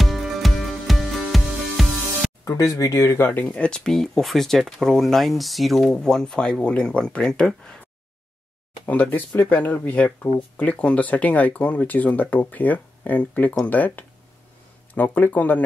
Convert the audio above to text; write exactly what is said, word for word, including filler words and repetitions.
Today's video regarding H P OfficeJet Pro nine zero one five all-in-one printer. On the display panel, we have to click on the setting icon which is on the top here and click on that. Now click on the